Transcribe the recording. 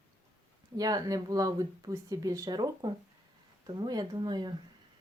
Я не була у відпустці більше року, тому я думаю,